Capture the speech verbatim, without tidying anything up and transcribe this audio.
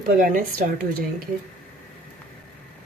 पकाना स्टार्ट हो जाएंगे।